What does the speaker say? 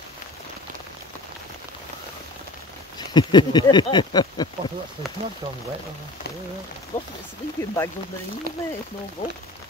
Oh, that sleeping bag gone wet. Look at the sleeping bag underneath, mate. It's no good.